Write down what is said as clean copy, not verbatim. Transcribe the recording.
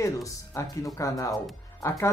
Aqui no canal. A